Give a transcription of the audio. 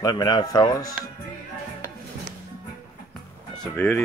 Let me know, fellas. That's a beauty.